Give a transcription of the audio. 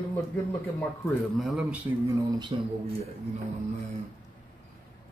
Get a look at my crib, man. Let me see, you know what I'm saying, where we at, you know what I mean?